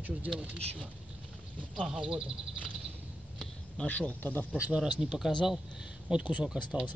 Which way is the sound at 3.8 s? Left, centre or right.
Left.